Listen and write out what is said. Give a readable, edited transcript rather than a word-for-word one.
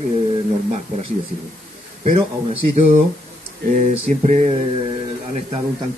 Normal, por así decirlo. Pero aún así todo, siempre han estado un tanto.